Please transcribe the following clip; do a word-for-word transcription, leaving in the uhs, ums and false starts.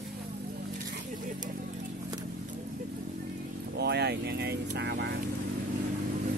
អូយហើយនាងឯងសាបាន។